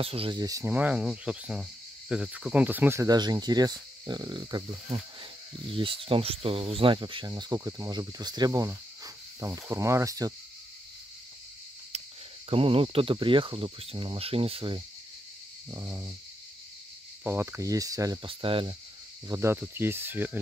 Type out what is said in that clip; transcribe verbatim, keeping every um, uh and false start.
Раз уже здесь снимаю, ну, собственно, этот, в каком-то смысле даже интерес, э, как бы, ну, есть в том, что узнать вообще, насколько это может быть востребовано. Там вот хурма растет. Кому, ну, кто-то приехал, допустим, на машине своей, э, палатка есть, взяли, поставили, вода тут есть, свет,